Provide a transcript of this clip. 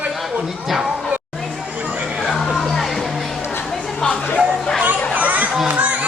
คนนี้จับ